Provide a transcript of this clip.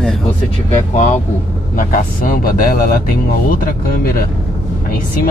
Se você tiver com algo na caçamba dela, ela tem uma outra câmera aí em cima.